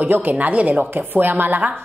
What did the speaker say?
Yo que nadie de los que fue a Málaga.